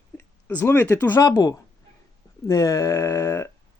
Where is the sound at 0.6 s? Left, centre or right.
Left.